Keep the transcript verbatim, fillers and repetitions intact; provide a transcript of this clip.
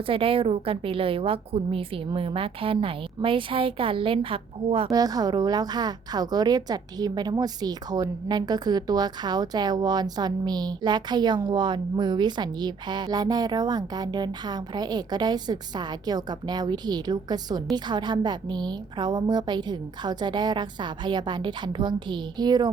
จะได้รู้กันไปเลยว่าคุณมีฝีมือมากแค่ไหน ไม่ใช่การเล่นพักพวก เมื่อเขารู้แล้วค่ะ เขาก็รีบจัดทีมไปทั้งหมด สี่ คน นั่นก็คือตัวเขาแจวอนซอนมี และคยองวอน มือวิสัญญีแพทย์ และในระหว่างการเดินทางพระเอกก็ได้ศึกษาเกี่ยวกับแนววิถีลูกกระสุนที่เขาทำแบบนี้ เพราะว่าเมื่อไปถึงเขาจะได้รักษาพยาบาลได้ทันท่วงทีที่โรง